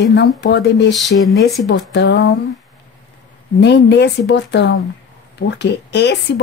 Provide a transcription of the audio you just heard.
Não podem mexer nesse botão, nem nesse botão, porque esse